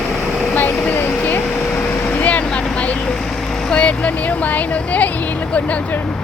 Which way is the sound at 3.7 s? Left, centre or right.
Left.